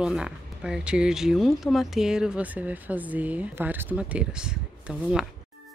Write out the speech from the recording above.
Clonar. A partir de um tomateiro, você vai fazer vários tomateiros. Então, vamos lá.